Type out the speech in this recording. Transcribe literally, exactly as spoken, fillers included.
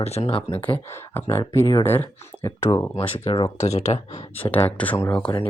জন্য আপনাকে আপনার পিরিয়ডের একটু মাসিকের রক্ত যেটা, সেটা একটু সংগ্রহ করে।